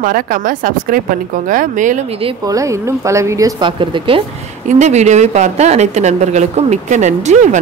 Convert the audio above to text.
மறக்காமல் சப்ஸ்கிரைப் பண்ணிக்கோங்க. மேலும் இதே போல் இன்னும் பல வீடியோஸ் பார்க்குறதுக்கு இந்த வீடியோவை பார்த்த அனைத்து நண்பர்களுக்கும் மிக்க நன்றி.